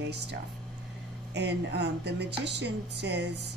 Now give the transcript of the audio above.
stuff. And the Magician says,